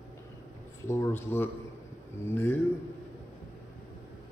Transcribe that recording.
Floors look new.